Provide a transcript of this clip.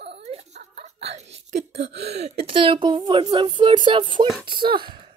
Ay, ¿qué tal? Estoy con fuerza, fuerza, fuerza.